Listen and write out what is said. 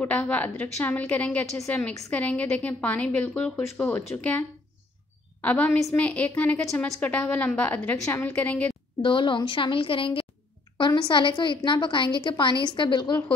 कुटा हुआ अदरक शामिल करेंगे, अच्छे से मिक्स करेंगे। देखें पानी बिल्कुल खुश्क हो चुका है। अब हम इसमें 1 खाने का चम्मच कटा हुआ लंबा अदरक शामिल करेंगे, 2 लौंग शामिल करेंगे और मसाले को इतना पकाएंगे कि पानी इसका बिल्कुल।